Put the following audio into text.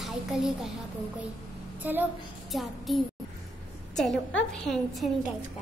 Cycle ही गायब हो गई। चलो जाती हूँ। चलो अब हैंड सैनिटाइज कर।